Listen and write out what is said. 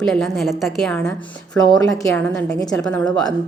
ലെല്ലാം നിലത്തൊക്കെയാണ്, ഫ്ലോറിലൊക്കെയാണെന്നുണ്ടെങ്കിൽ ചിലപ്പോൾ നമ്മൾ.